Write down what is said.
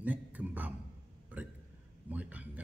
Nekk mbaam rek mooy tax nga.